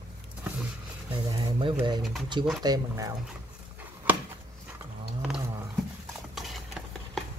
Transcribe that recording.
Đây là hàng mới về, mình cũng chưa bóc tem bằng nào. Đó.